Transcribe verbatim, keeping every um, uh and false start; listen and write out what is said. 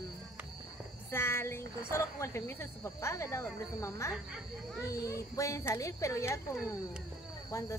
Salen solo con el permiso de su papá, ¿verdad? De su mamá, y pueden salir, pero ya con cuando